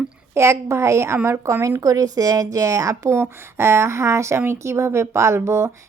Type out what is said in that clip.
এক ভাই আমার কমেন্ট করেছে যে আপু, হাঁস আমি কিভাবে পালবো?